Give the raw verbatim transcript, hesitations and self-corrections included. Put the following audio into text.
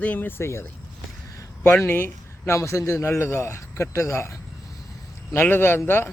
எதையுமே செய்யாதீங்க. பண்ணி நாம் செஞ்சது நல்லதா கெட்டதா, நல்லதாக இருந்தால்.